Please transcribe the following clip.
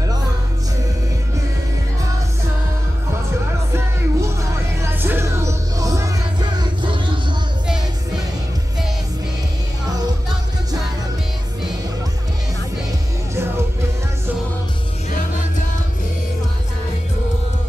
来喽！搞起来喽！Say 1, 2, 3. Fix me, fix me, oh, don't you try to miss me, miss me。就别再说，人们的屁话太多。